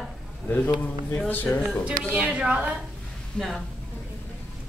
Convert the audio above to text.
Little moving circle. Do we need to draw that? No.